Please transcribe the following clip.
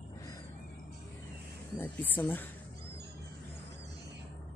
Написано.